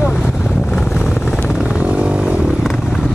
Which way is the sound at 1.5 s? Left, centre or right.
Centre.